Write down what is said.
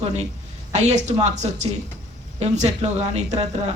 Highest marks వచ్చి ఎంసెట్లో కానీ ఇతరత్ర.